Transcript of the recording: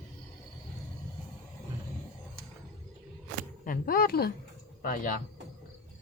แน่นเบิดเลย ป่ายาง